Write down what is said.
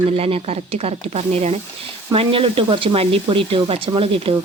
ഞാൻ കറക്റ്റ് പറഞ്ഞുതരാണ്. മഞ്ഞളിട്ട്, കുറച്ച് മല്ലിപ്പൊടി ഇട്ടു, പച്ചമുളക് ഇട്ടു.